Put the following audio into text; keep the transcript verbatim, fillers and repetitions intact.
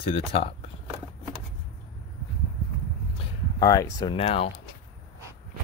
To the top. All right, so now